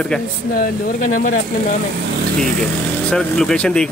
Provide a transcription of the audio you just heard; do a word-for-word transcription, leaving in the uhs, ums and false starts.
क्या? इस लाहौर का नंबर अपना नाम है। ठीक है सर, लोकेशन देख।